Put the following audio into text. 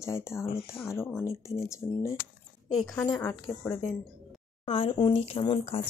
যায় তাহলে তো আরও অনেক দিনের জন্যে এখানে আটকে পড়বেন। আর উনি কেমন কাজ।